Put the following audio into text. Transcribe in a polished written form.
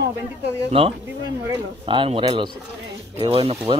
Bendito Dios. ¿No? Vivo en Morelos. Ah, en Morelos. Sí. Qué bueno, pues bueno.